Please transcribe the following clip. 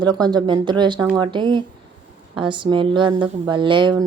అందులో కొంచెం మెంతులు వేసినాం కాబట్టి ఆ స్మెల్ అందుకు భలే.